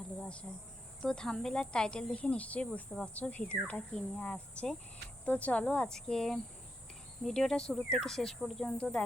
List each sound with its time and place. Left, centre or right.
0.2 s insect: centre
1.0 s speech: centre